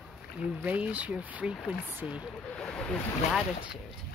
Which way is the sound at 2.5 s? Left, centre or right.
Centre.